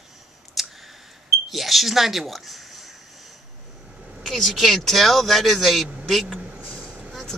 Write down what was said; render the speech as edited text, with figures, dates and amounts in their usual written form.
Yeah, she's 91. In case you can't tell, that is a big... That's a